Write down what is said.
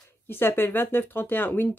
qui s'appelle 2931 Winter.